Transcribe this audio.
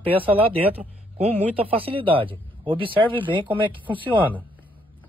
Peça lá dentro com muita facilidade. Observe bem como é que funciona.